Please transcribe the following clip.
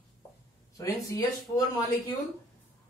So in CH4 molecule,